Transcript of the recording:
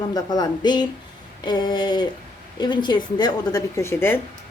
Falan değil. Evin içerisinde odada bir köşede.